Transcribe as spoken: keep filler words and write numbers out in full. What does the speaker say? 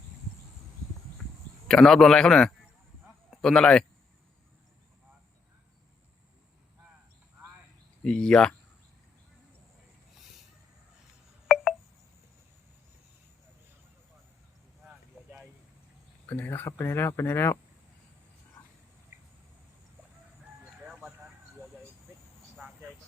จานอบโดนอะไรครับเนี่ย โดนอะไร อียะ ไปไหนแล้วครับไปไหนแล้วไปไหนแล้ว